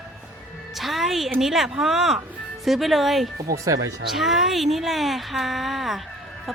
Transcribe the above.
ใช่ อันนี้แหละพ่อ ซื้อไปเลย กระปุกใส่ใบชา ใช่ นี่แหละค่ะ